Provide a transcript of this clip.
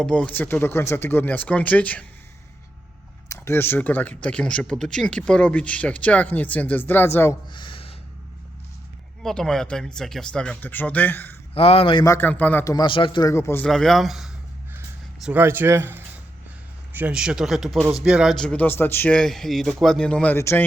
Bo chcę to do końca tygodnia skończyć. Tu jeszcze tylko takie muszę podocinki porobić, ciach, ciach, nic nie będę zdradzał. Bo to moja tajemnica, jak ja wstawiam te przody. A no i Macan pana Tomasza, którego pozdrawiam. Słuchajcie, musiałem dzisiaj trochę tu porozbierać, żeby dostać się i dokładnie numery części.